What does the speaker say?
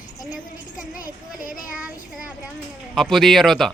ఎన్నగురిటి కన్నా ఎక్కువ లేదయా విశ్వదాభిరామ. అప్పుదీయ రోత.